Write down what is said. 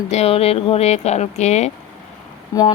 দেওরের ঘরে কালকে।